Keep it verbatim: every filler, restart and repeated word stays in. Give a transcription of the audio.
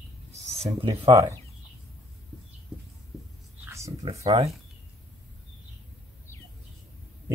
Simplify. Simplify.